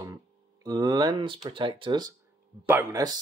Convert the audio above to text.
Lens protectors, bonus.